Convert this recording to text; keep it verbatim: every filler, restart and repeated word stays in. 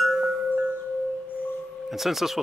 And since this was